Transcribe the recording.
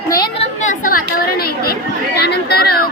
नयनरम्य असं वातावरण आहे इथे. त्यानंतर.